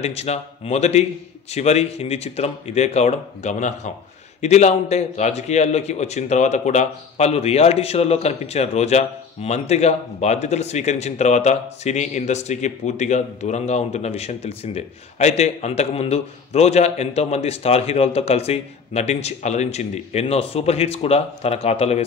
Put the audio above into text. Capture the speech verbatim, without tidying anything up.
నటించిన మొదటి చివరి హిందీ చిత్రం ఇదే కావడం గమనార్హం. ఇదిలా ఉంటే రాజకీయాల్లోకి వచ్చిన తర్వాత కూడా పలు రియాలిటీ షోలలో కనిపించిన రోజా మంత్రిగా బాధ్యతలు స్వీకరించిన తర్వాత సినీ ఇండస్ట్రీకి పూర్తిగా దూరంగా ఉంటున్న విషయం తెలిసిందే. అయితే అంతకుముందు రోజా ఎంతోమంది స్టార్ హీరోలతో కలిసి నటించి అలరించింది. ఎన్నో సూపర్ హిట్స్ కూడా తన ఖాతాలో వేసుకుంది.